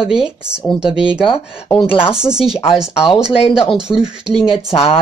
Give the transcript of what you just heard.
Unterweger und lassen sich als Ausländer und Flüchtlinge